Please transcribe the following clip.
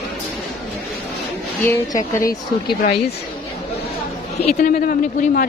ये चेक करें इस सूट की प्राइस। इतने में तो मैं अपनी पूरी।